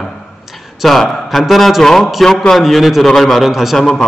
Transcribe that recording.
자, 간단하죠? 기역과 니은에 들어갈 말은 다시 한번.